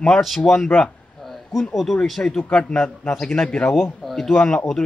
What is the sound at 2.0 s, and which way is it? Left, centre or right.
Speech, centre.